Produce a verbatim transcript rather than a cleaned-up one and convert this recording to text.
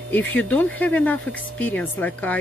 If you don't have enough experience like I